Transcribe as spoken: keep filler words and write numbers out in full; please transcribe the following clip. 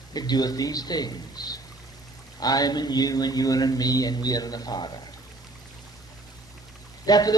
That doeth these things. I am in you, and you are in me, and we are in the Father. Therefore